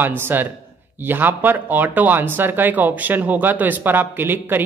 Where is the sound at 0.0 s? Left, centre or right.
Right.